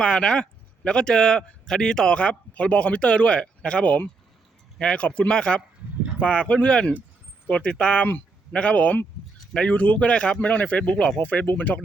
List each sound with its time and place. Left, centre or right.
0.0 s speech: centre